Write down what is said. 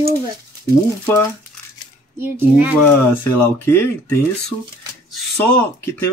Uva. Uva, sei lá o que, intenso. Só que tem